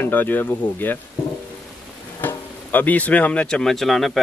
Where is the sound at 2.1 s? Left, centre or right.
Left.